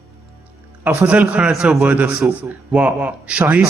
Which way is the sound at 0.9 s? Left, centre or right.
Right.